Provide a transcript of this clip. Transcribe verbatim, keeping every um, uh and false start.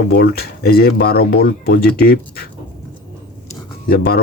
Volt, এই যে বারো ভোল্ট পজিটিভ, যে বারো।